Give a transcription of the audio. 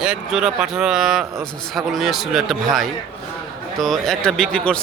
এক জোড়া পাঠা ছাগল নিয়ে এসেছিল একটা ভাই, তো একটা বিক্রি করছে।